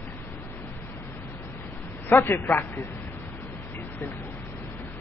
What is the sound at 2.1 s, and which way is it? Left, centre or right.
Speech, left.